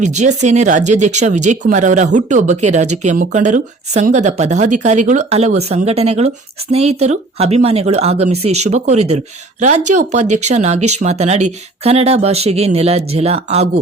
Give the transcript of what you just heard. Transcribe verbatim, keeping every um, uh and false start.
ವಿಜಯ ಸೇನೆ ರಾಜ್ಯಾಧ್ಯಕ್ಷ ವಿಜಯ್ ಕುಮಾರ್ ಅವರ ಹುಟ್ಟುಹಬ್ಬಕ್ಕೆ ರಾಜಕೀಯ ಮುಖಂಡರು, ಸಂಘದ ಪದಾಧಿಕಾರಿಗಳು, ಹಲವು ಸಂಘಟನೆಗಳು, ಸ್ನೇಹಿತರು, ಅಭಿಮಾನಿಗಳು ಆಗಮಿಸಿ ಶುಭ ಕೋರಿದರು. ರಾಜ್ಯ ಉಪಾಧ್ಯಕ್ಷ ನಾಗೇಶ್ ಮಾತನಾಡಿ, ಕನ್ನಡ ಭಾಷೆಗೆ ನೆಲ, ಜಲ ಹಾಗೂ.